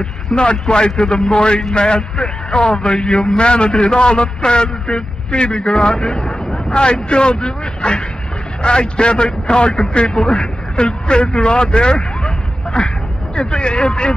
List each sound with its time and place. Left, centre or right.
0.4 s a man's voice: left